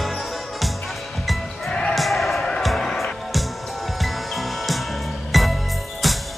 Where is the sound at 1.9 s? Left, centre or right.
Centre.